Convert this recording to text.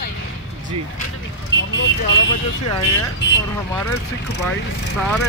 जी। हम लोग 11 बजे से आए हैं और हमारे सिख भाई सारे।